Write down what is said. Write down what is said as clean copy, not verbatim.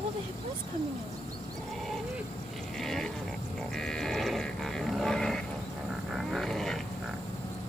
All the hippos coming in.